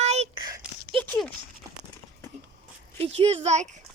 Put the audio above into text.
Like 200. 200 like.